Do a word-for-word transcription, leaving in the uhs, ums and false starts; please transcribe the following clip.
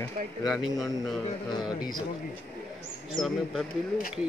Running on diesel. So ଆମେ ଭାବିଲୁ କି।